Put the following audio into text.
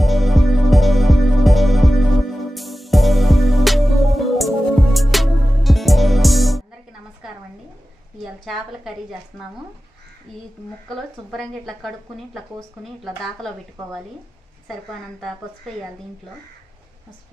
అందరికీ నమస్కారం అండి. ఇవాళ చేపల కర్రీ చేస్తున్నాము. ఈ ముక్కలు శుభ్రంగా ఇట్లా కడుక్కుని ఇట్లా కోసుకుని ఇట్లా దాకలో పెట్టుకోవాలి. సరిపోయినంత పసుపు వేయాలి దీంట్లో.